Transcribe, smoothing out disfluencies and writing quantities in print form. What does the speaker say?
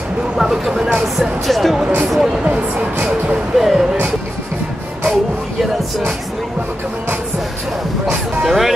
New album coming out in September. Just do it with people. Better. Oh yeah, that's a new album coming out in September. Get ready.